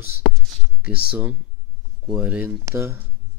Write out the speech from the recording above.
Que son 40.